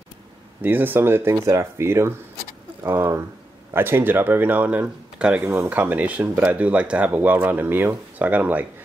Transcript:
These are some of the things that I feed them. I change it up every now and then, kind of give them a combination, but I do like to have a well-rounded meal. So I got them like